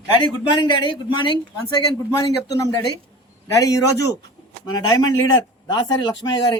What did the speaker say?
Daddy good morning, daddy good morning, once again good morning చెప్తున్నాం daddy. Daddy, ఈరోజు మన diamond leader Dasari Lakshmaiah గారి.